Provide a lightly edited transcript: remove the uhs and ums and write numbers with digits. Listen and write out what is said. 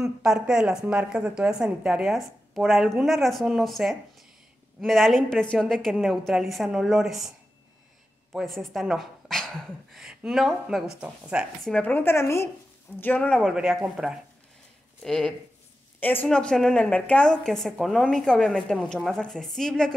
Parte de las marcas de toallas sanitarias, por alguna razón, no sé, me da la impresión de que neutralizan olores. Pues esta no. No me gustó. O sea, si me preguntan a mí, yo no la volvería a comprar. Es una opción en el mercado que es económica, obviamente mucho más accesible que